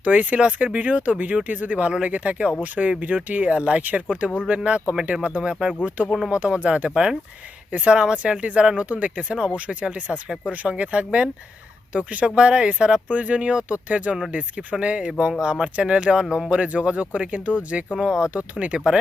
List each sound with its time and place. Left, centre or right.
0.0 s speech: right
2.8 s speech: centre
3.2 s speech: right
5.4 s speech: centre
7.7 s speech: right
7.9 s speech: centre
17.9 s speech: centre
18.3 s speech: right